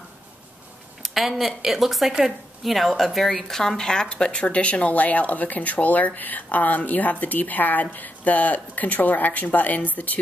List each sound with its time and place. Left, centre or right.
1.0 s speech: centre; by 10.1 s left